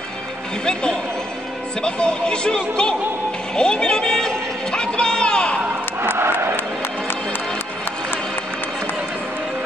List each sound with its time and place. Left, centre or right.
1.8 s speech: centre
3.5 s a sound: centre
6.1 s vehicle: right